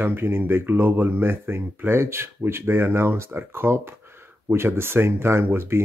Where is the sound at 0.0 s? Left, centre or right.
Right.